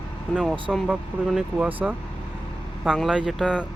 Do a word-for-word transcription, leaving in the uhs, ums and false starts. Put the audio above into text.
মানে অসম্ভব পরিমাণে কুয়াশা, বাংলায় যেটা।